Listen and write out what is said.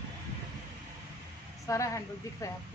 सारा हैंडवर्क दिख रहा है आपको।